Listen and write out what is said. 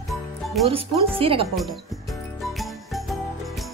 1 spoon Seeraga powder.